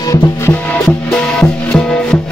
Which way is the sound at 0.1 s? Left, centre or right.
Centre.